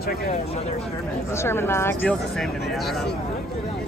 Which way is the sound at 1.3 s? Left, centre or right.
Centre.